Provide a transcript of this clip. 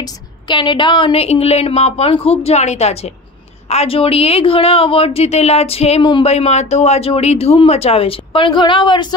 Canada અને ઇંગ્લેન્ડમાં પણ ખૂબ જાણીતા છે. આ જોડીએ ઘણા એવોર્ડ જીતેલા છે. મુંબઈમાં તો આ જોડી ધૂમ મચાવે છે, પણ ઘણા વર્ષો.